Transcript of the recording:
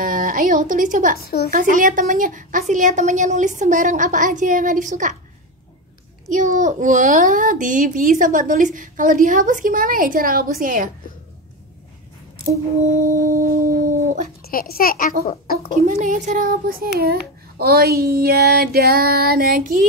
Ayo tulis coba. Susah. Kasih lihat temennya, kasih lihat temennya nulis sembarang apa aja yang Hadif suka. Yuk, wah, bisa buat nulis. Kalau dihapus gimana ya cara hapusnya ya? Oh, Aku. Gimana ya cara hapusnya ya? Oh iya, dan lagi.